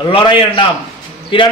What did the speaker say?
লড়াইয়ের নাম।